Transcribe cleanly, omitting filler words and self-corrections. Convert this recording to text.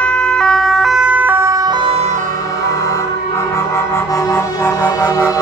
(no speech)